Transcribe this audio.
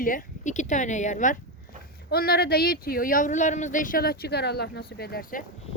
İki tane yer var. Onlara da yetiyor. Yavrularımız da inşallah çıkar Allah nasip ederse.